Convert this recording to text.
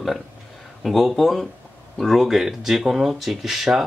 গোপন রোগের যে কোনো চিকিৎসা।